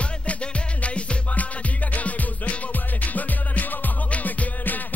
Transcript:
Para entretenerla y soy para la chica que le gusta el mover. Me mira de arriba abajo y me quiere.